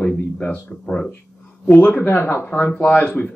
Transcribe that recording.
The best approach. Well, look at that, how time flies. We've